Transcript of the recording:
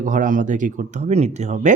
ঘর আমাদের কি করতে হবে, নিতে হবে।